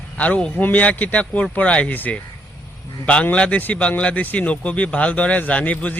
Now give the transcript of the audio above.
আৰু অসমীয়াকেইটা ক'ৰ পৰা আহিছে? বাংলাদেশী বাংলাদেশী নকবি, ভালদৰে জানি বুজি।